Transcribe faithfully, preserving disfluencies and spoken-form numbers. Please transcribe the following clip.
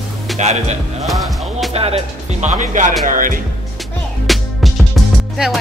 That is it. Uh, almost had it. See, mommy's got it already. Where? That